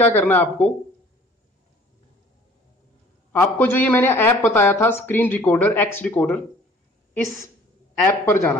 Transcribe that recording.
क्या करना है आपको जो ये मैंने ऐप बताया था screen recorder, x recorder, इस ऐप पर जाना।